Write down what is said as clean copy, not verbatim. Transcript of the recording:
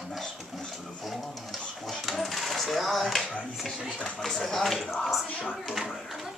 Mess with Mr. DeVore, I'll squash you like a Say hi. That's right, you can say stuff like that because you're a hot shot book writer.